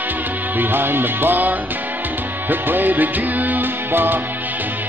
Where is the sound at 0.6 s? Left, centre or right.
Right.